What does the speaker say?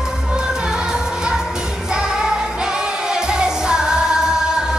พวกเรา Happy Generation.